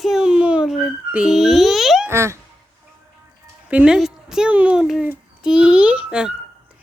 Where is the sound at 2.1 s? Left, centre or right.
Right.